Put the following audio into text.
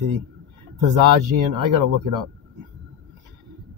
Tazagian. I gotta look it up.